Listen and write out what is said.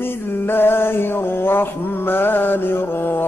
اللَّهِ الرَّحْمَٰنِ.